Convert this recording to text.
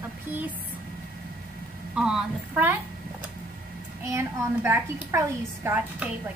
A piece on the front and on the back. You could probably use Scotch tape, like